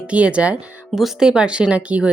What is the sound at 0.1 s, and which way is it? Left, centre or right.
Speech, right.